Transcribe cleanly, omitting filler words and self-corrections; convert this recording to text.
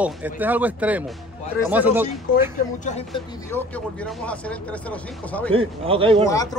Este es algo extremo. 305 es que mucha gente pidió que volviéramos a hacer el 305, ¿sabes? Sí, ok, bueno.